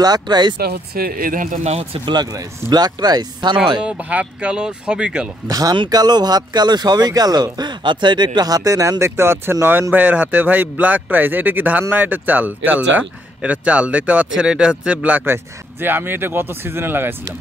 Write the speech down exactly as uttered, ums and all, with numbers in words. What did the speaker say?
Black rice হচ্ছে, এই ধানটার নাম হচ্ছে black rice. Black rice ধান হয়, কালো, ভাত কালো, সবই কালো, ধান কালো, ভাত কালো, সবই কালো। আচ্ছা, এটা একটু হাতে নেন, দেখতে পাচ্ছেন নয়ন ভাইয়ের হাতে ভাই ব্ল্যাক রাইস। এটা কি ধান না এটা চাল? চাল না, এটা চাল। দেখতে পাচ্ছেন এটা হচ্ছে ব্ল্যাক রাইস। যে আমি এটা গত সিজনে লাগাইছিলাম।